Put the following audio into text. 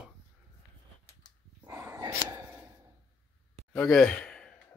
Okay.